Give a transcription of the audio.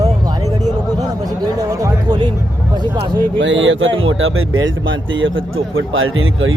વારે ઘડીએ લોકો છે ને પછી બેલ્ટ હવે તો ખોલીને પછી પાછો એ પણ એ વખત મોટા ભાઈ બેલ્ટ બાંધતી એ વખત ચોખવટ પાર્ટીની કરી.